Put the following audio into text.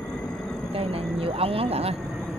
Cây này nhiều ong lắm bạn ơi.